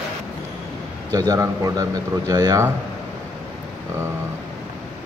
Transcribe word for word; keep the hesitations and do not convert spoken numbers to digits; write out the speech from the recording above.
Jajaran Polda Metro Jaya eh,